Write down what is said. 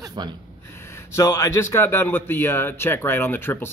It's funny. So I just got done with the check ride on the triple.